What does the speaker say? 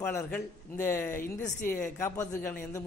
இந்த இண்டஸ்ட்ரியை காப்பாற்றுறதுக்கான எந்த